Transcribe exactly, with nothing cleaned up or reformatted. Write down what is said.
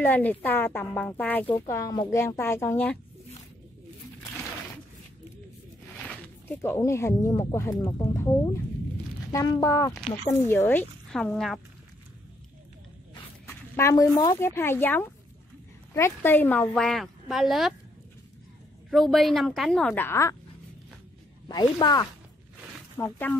Lên thì to tầm bằng tay của con, một gang tay con nha. Cái củ này hình như một hình một con thú nè. Năm bo một trăm rưỡi, hồng ngọc. ba mươi mốt ghép hai giống. Redty màu vàng ba lớp. Ruby năm cánh màu đỏ. bảy bo một trăm.